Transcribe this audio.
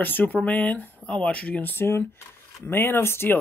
Superman. I'll watch it again soon. Man of Steel.